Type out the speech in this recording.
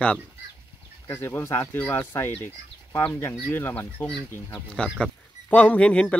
ครับ เกษตรปลอดสารถือว่าใช้ได้ความยั่งยืนและมั่นคงจริงๆ ครับผม ครับ ครับ เพราะผมเห็นไป